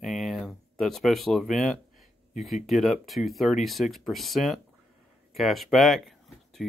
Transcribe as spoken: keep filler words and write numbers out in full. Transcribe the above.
And that special event, you could get up to thirty-six percent cash back to